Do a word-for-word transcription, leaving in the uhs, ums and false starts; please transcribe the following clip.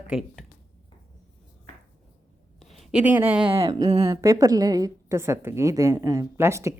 ಇಟ್ಟು. ಇದಿങ്ങനെ ಪೇಪರ್ಲಿ ಇಟ್ಟು ಸತ್ತು ಇದು ಪ್ಲಾಸ್ಟಿಕ್.